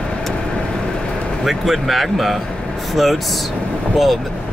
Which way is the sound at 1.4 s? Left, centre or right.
Centre.